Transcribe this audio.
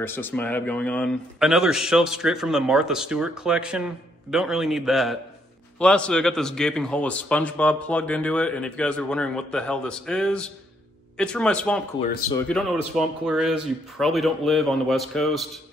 System I have going on. Another shelf straight from the Martha Stewart collection. Don't really need that. Lastly, I got this gaping hole with SpongeBob plugged into it, and if you guys are wondering what the hell this is, it's for my swamp cooler. So if you don't know what a swamp cooler is, you probably don't live on the West Coast.